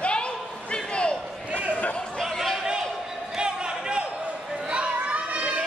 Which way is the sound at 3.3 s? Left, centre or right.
Right.